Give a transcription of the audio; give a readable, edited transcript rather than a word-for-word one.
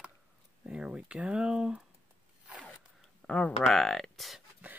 There we go. All right.